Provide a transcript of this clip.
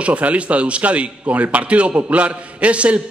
Socialista de Euskadi con el Partido Popular es el